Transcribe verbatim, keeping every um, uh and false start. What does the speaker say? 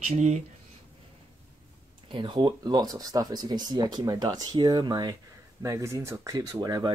Actually can hold lots of stuff. As you can see, I keep my darts here, my magazines or clips or whatever.